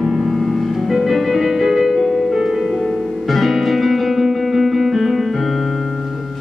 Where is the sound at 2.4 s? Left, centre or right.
Centre.